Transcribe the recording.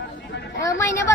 महिन्याभर.